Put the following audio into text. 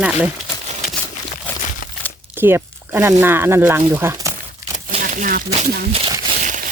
นาดเลย เขียบอันนั้นหน้าอันนั้นหลังอยู่ค่ะ หนักหนาหนักหลัง